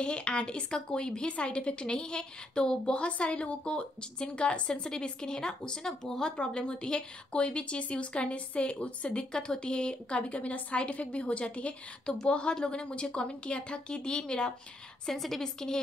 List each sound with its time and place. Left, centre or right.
0.0 s speech: left
6.3 s speech: left
12.1 s a woman's voice: centre
12.4 s speech: left
15.0 s a woman's voice: centre
15.4 s a woman's voice: centre